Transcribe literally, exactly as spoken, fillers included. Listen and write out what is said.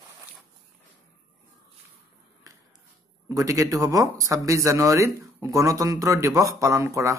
গতিকে এইটো হ'ব ছাব্বিছ জানুৱাৰীত গণতন্ত্ৰ দিৱস পালন কৰা।